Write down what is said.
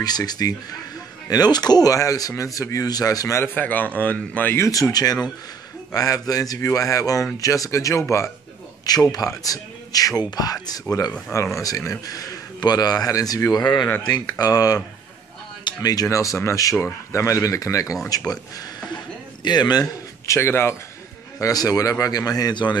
360, and it was cool. I had some interviews. As a matter of fact, on my YouTube channel, I have the interview I have on Jessica Chobot, whatever. I don't know how to say her name. But I had an interview with her, and I think Major Nelson. I'm not sure. That might have been the Connect launch, but yeah, man, check it out. Like I said, whatever I get my hands on.